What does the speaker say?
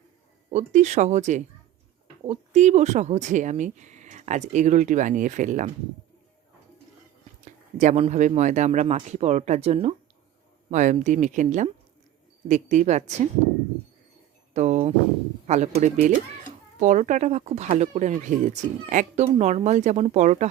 অতি সহজে, অতীব সহজে আমি আজ এগরোলটি বানিয়ে ফেললাম। যেমনভাবে ময়দা আমরা মাখি পরোটার জন্য, ময়ম দিয়ে মেখে নিলাম, দেখতেই পাচ্ছেন। তো ভালো করে বেলে পরোটাটা খুব ভালো করে আমি ভেজেছি, একদম নর্মাল যেমন পরোটা।